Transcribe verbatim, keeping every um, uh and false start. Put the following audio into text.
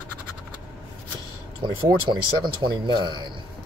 twenty-four, twenty-seven, twenty-nine.